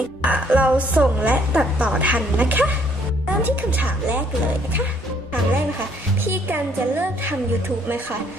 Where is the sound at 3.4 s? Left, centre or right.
Right.